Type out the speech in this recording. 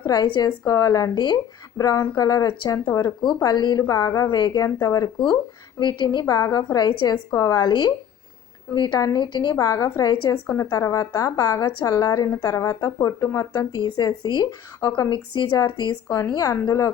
Fry చేసుకోవాలండి. Brown colour వచ్చేంత వరకు, పల్లీలు బాగా వేగేంత వరకు వీటిని బాగా ఫ్రై చేసుకోవాలి. వీటన్నిటిని బాగా ఫ్రై చేసుకున్న తర్వాత బాగా చల్లారిన తర్వాత పొట్టు మొత్తం తీసేసి ఒక మిక్సీ జార్ తీసుకొని అందులో.